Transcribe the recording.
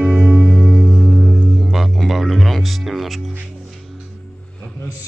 Убавлю громкость немножко.